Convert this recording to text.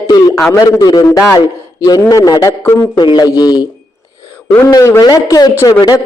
அமர்ந்திருந்தால் என்ன நடக்கும் பிள்ளையே? உன்னை விளக்கேற்ற விட.